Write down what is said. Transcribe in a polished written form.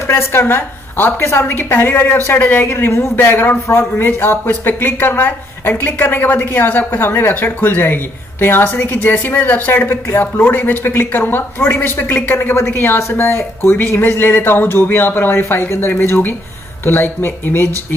Press करना है। आपके सामने की पहली वाली वेबसाइट आ जाएगी remove background from image, आपको इस पर क्लिक करना है। एंड क्लिक करने के बाद देखिए यहाँ से आपके सामने वेबसाइट खुल जाएगी। तो यहाँ से देखिए जैसे ही मैं वेबसाइट पे अपलोड इमेज पे क्लिक करूंगा, अपलोड इमेज पे क्लिक करने के बाद देखिए यहाँ से मैं कोई भी इमेज ले लेता हूँ, जो भी यहाँ पर हमारी फाइल के अंदर इमेज होगी। तो लाइक मैं इमेज